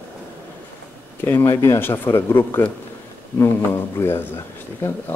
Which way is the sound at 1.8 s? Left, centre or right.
Left.